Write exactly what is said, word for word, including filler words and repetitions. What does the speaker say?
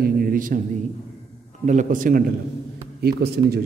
എഴുതിച്ചാൽ മതി. കണ്ടല്ലോ, ക്വസ്റ്റ്യൻ കണ്ടല്ലോ. ഈ ക്വസ്റ്റ്യൻ ചോദിച്ചു.